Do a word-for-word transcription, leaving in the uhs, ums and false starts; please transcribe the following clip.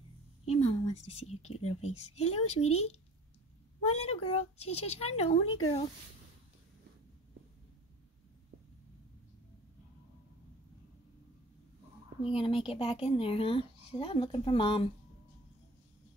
Your mama wants to see your cute little face. Hello, sweetie. One little girl. She says, I'm the only girl. You're gonna make it back in there, huh? She says, I'm looking for Mom.